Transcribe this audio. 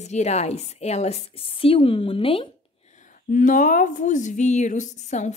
Virais, elas se unem, novos vírus são